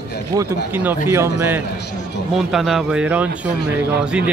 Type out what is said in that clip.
Voltunk kint a fiam Montanában egy ranchon, még az.